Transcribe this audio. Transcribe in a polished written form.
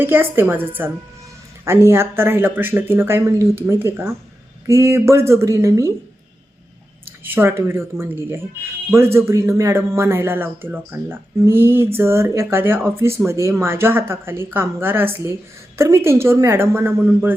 की असते माझं चालू. आणि आत्ता राहिला प्रश्न, तिनं काय म्हणली होती माहिती आहे का, की बळजबरीनं मी शॉर्ट व्हिडिओत म्हणलेली आहे, बळजबरीनं मॅडम म्हणायला लावते लोकांना. मी जर एखाद्या ऑफिसमध्ये माझ्या हाताखाली कामगार असले तर मी त्यांच्यावर मॅडम म्हणा म्हणून.